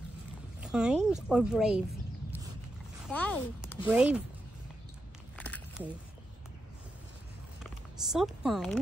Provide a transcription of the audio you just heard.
Kind or brave? Brave. Brave. Okay. Sometimes.